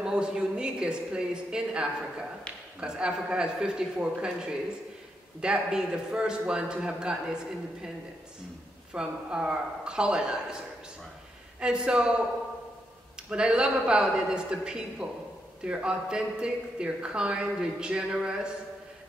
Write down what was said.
Most uniquest place in Africa, because Africa has 54 countries, that be the first one to have gotten its independence from our colonizers. Right. And so what I love about it is the people. They're authentic, they're kind, they're generous.